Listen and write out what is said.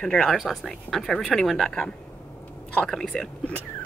$100 last night on forever21.com. Haul coming soon.